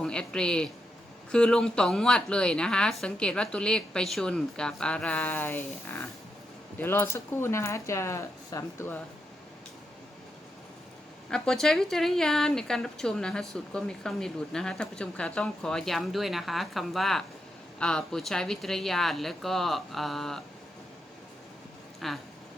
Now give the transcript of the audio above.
ของแอดเร คือลงต่องวดเลยนะคะ สังเกตว่าตัวเลขไปชนกับอะไร อ่ะ เดี๋ยวรอสักครู่นะคะ จะสามตัว อ่ะโปรดใช้วิจารณญาณในการรับชมนะคะ สุดก็มีเข้ามีหลุดนะคะท่านผู้ชมคะต้องขอย้ำด้วยนะคะคำว่า โปรดใช้วิจารณญาณแล้วก็ อ่ะ